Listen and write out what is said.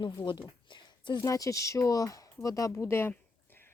Воду. Це значить, що вода буде.